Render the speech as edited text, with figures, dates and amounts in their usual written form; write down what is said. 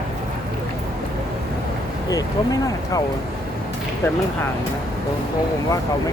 เอกก็ไม่น่าเข้า แต่มันห่างนะผมว่าเขาไม่